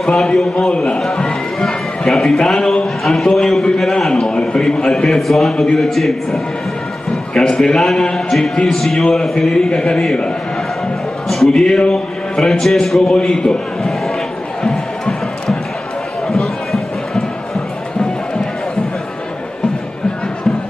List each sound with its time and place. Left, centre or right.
0.0 s a man's voice: centre
1.0 s a sound: centre
3.0 s a man's voice: centre
3.7 s a sound: centre
5.8 s a man's voice: centre
11.6 s a man's voice: centre
13.2 s a man's voice: centre
14.6 s music: centre
16.3 s run: centre